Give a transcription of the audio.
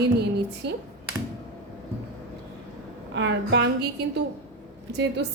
নিয়ে নিচ্ছি। আর বাঙ্গি কিন্তু যেহেতু